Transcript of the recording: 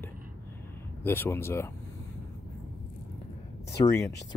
This one's a 3-inch.